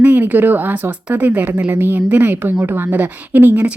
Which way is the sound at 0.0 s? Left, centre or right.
Right.